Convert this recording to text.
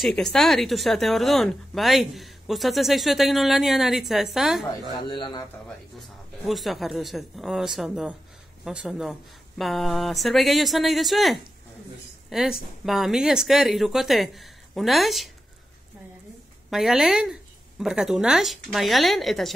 Ez da, aritu zeate orduan, bai. Gustatzen zaizue eta egin lanian aritzea, ez da? Bai, talde lana eta bai, gustatzen. Gustua jarri duzu, oso ondo, oso ondo. Ba, zerbait gehiago esan nahi duzue? Ez? Ba, mila esker, hirukote. Unax? Maialen. Maialen? Barkatu, Unax, Maialen eta.